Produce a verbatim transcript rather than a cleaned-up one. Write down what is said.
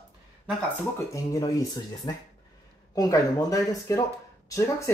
なんかすごく縁起のいい数字ですね。今回の問題ですけど、中学生。